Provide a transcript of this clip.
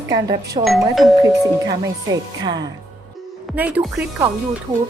การรับชมเมื่อทำคลิปสินค้าใหม่เสร็จค่ะ ในทุกคลิปของ YouTube